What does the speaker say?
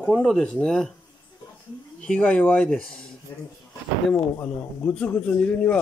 コンロですね。火が弱いです。でも、グツグツ煮るには。